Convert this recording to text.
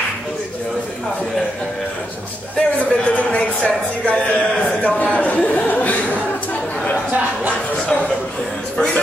There was a bit that didn't make sense. You guys didn't notice it, don't matter. First.